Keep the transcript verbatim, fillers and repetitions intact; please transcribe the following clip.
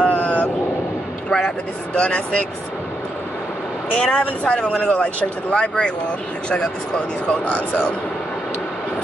Uh, right after this is done at six. And I haven't decided if I'm gonna go like straight to the library. Well, actually I got these clothes, these clothes on, so.